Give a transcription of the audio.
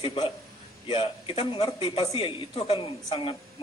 Pak. Ya, kita mengerti pasti itu akan sangat.